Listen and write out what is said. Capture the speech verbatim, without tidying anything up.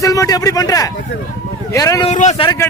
மட்டும் எப்படி பண்ற? இருநூறு ரூபா சரக்கு.